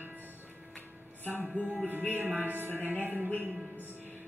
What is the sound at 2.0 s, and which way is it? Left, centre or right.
Music, right.